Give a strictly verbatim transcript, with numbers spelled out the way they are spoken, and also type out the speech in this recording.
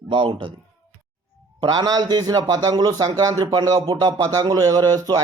బాగుంటుంది. ప్రాణాలు తీసిన పతంగులు. సంక్రాంతి పండుగ పూట పతంగులు ఎగరేస్తూ.